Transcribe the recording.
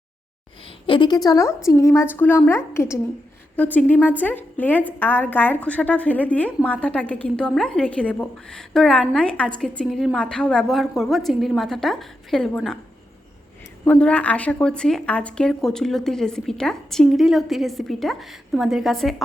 এদিকে চলো চিংড়ি মাছগুলো আমরা কেটে নিই। তো চিংড়ি মাছের লেজ আর গায়ের খোসাটা ফেলে দিয়ে মাথাটাকে কিন্তু আমরা রেখে দেব। তো রান্নায় আজকে চিংড়ির মাথাও ব্যবহার করব, চিংড়ির মাথাটা ফেলবো না। বন্ধুরা, আশা করছি আজকের কচুরলতির রেসিপিটা, চিংড়ি লতি রেসিপিটা তোমাদের কাছে